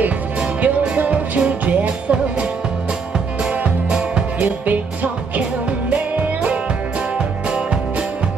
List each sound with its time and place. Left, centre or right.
0.6 s music: right
3.9 s music: right